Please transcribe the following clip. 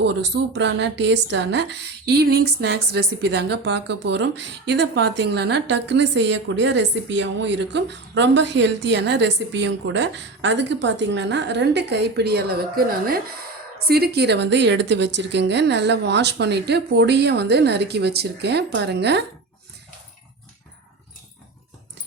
ஒரு சூப்பரான டேஸ்டான evening snacks recipe தாங்க பார்க்க போகிறோம். இதை பார்த்தீங்களான்னா டக்குன்னு செய்யக்கூடிய ரெசிபியாகவும் இருக்கும், ரொம்ப ஹெல்த்தியான ரெசிபியும் கூட. அதுக்கு பார்த்தீங்கன்னா 2 கைப்பிடி அளவுக்கு நான் சிறுகீரை வந்து எடுத்து வச்சுருக்கேங்க. நல்லா வாஷ் பண்ணிவிட்டு பொடியை வந்து நறுக்கி வச்சுருக்கேன் பாருங்கள்.